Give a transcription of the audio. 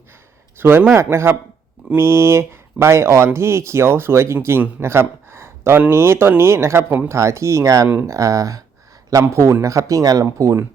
สวยมากนะครับ มีใบอ่อนที่เขียวสวยจริง ๆนะครับ ตอนนี้ต้นนี้นะครับผมถ่ายที่งาน ลำพูนนะครับ ที่งานลำพูน